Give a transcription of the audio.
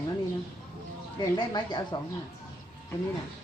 แล้วนี่นะ แบ่งได้ไหมจะเอา25ตัวนี้นะ